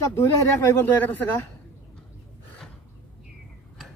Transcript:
ধরে হেরে এক বন্ধ হয়ে গেছে গা।